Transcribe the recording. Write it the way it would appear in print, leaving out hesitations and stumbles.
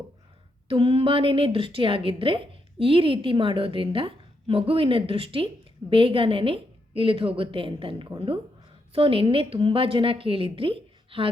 ತುಂಬಾ ದೃಷ್ಟಿಯಾಗಿದ್ದರೆ ಈ ರೀತಿ ಮಾಡೋದ್ರಿಂದ ಮಗುವಿನ ದೃಷ್ಟಿ ಬೇಗನೆ ಇಳಿದು ಹೋಗುತ್ತೆ ಅಂತ ಅಂದ್ಕೊಂಡು. ಸೊ ನಿನ್ನೆ ತುಂಬ ಜನ ಕೇಳಿದ್ರಿ.